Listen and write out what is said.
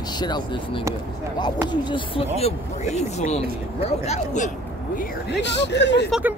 Shit out this nigga. Why would you just flip your braids on me, bro? That was weird as shit. Fucking.